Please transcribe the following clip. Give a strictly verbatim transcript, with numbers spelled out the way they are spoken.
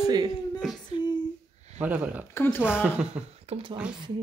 Merci. Voilà, voilà. Comme toi. Comme toi aussi.